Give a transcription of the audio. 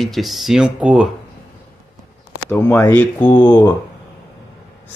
25. Tamo aí com.